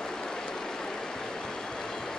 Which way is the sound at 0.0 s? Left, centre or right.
Left.